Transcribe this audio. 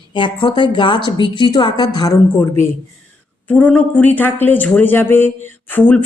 এক কথায় গাছ বিকৃত আকার ধারণ করবে। পুরনো কুড়ি থাকলে ঝরে যাবে, ফুল।